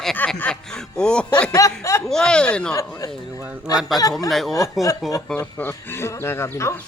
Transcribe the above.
โอ้ยโอ้ยเนาะโอ้ยวันปฐมใดโอ้ นะครับพี่น้อง